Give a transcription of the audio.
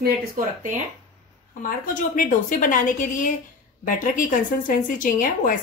Minute इसको रखते हैं। हमारे को जो अपने डोसे बनाने के लिए बैटर की कंसिस्टेंसी चाहिए वो ऐसे।